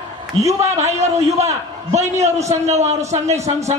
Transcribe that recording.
युवा भाइहरू, युवा बहिनीहरूसँग उहाँहरूसँगै सँगसँगै।